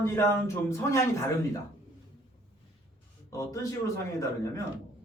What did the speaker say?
이랑 좀 성향이 다릅니다. 어떤 식으로 성향이 다르냐면,